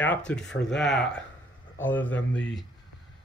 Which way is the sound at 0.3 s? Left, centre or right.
Centre.